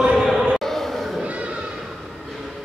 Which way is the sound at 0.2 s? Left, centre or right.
Centre.